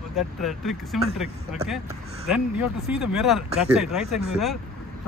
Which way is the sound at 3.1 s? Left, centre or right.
Centre.